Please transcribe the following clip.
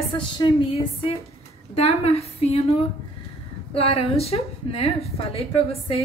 Essa chemise da Marfino laranja, né? Falei pra vocês.